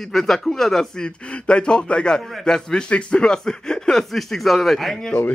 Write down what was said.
Wenn Sakura das sieht, deine Tochter, egal. Das Wichtigste, das Wichtigste auf der Welt. Eigentlich,